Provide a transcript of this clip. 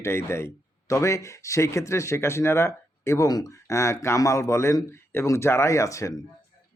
দেয়। তবে সেই ক্ষেত্রে শেখ হাসিনারা এবং কামাল বলেন এবং যারাই আছেন।